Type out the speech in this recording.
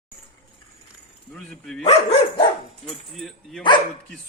Друзі, привіт! От є в мене такі.